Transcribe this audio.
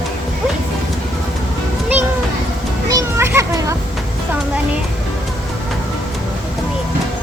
อุ๊ย นิ่ง นิ่งมากเลยเนาะสองตัวนี้ นี่ก็มี